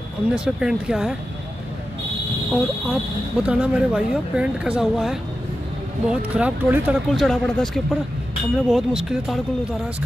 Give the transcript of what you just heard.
हमने इस पर पेंट किया है। और आप बताना मेरे भाइयों पेंट कैसा हुआ है। बहुत ख़राब ट्रॉली तारकुल चढ़ा पड़ा था इसके ऊपर, हमने बहुत मुश्किल से तारकुल उतारा इसका।